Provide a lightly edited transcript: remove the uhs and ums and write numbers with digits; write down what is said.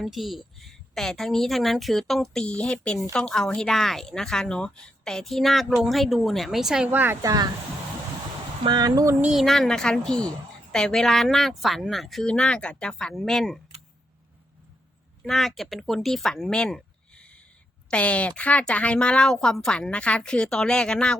พี่แต่ทั้งนี้ทั้งนั้นคือต้องตีให้เป็นต้องเอาให้ได้นะคะเนาะแต่ที่นาคลงให้ดูเนี่ยไม่ใช่ว่าจะ มานู่นนี่นั่นนะคะพี่ แต่เวลานาคฝันน่ะ คือนาคจะฝันแม่น นาคจะเป็นคนที่ฝันแม่น แต่ถ้าจะให้มาเล่าความฝันนะคะ คือตอนแรกนาค